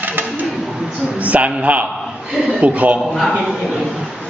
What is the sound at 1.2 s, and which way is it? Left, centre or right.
A man's voice, right.